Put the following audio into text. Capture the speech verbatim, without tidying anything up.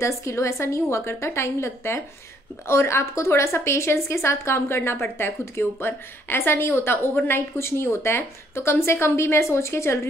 दस किलो, ऐसा नहीं हुआ करता, टाइम लगता है और आपको थोड़ा सा पेशेंस के साथ काम करना पड़ता है खुद के ऊपर। ऐसा नहीं होता ओवरनाइट कुछ नहीं होता है। तो कम से कम भी मैं सोच के चल रही।